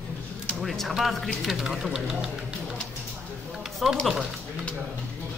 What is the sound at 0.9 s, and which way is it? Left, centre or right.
Speech, centre.